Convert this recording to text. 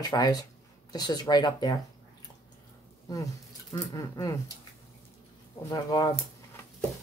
Fries. This is right up there. Oh my God.